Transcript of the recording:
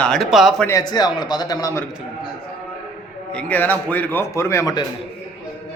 அடுப்பை ஆஃப் பண்ணியாச்சு. அவங்கள பதட்டம் இல்லாமல் இருக்க சொல்லுங்க. எங்கே வேணால் போயிருக்கோம், பொறுமையாக மட்டும் இருங்க.